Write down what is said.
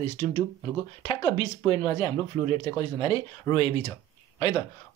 Stream tube भनेको ठ्याक्क बिच पोइन्टमा चाहिँ हाम्रो फ्लो रेट चाहिँ कति छ भन्दाखेरि रो एबी छ है त।